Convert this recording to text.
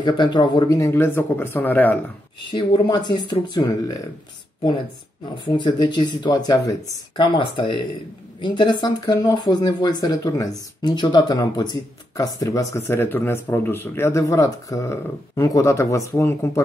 Adică pentru a vorbi în engleză cu o persoană reală. Și urmați instrucțiunile, spuneți în funcție de ce situație aveți. Cam asta e. Interesant că nu a fost nevoie să returnez. Niciodată n-am pățit ca să trebuiască să returnez produsul. E adevărat că, încă o dată vă spun, cumpăr.